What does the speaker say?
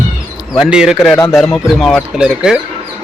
வண்டி இருக்கிற இடம் தருமபுரி மாவட்டத்தில் இருக்குது.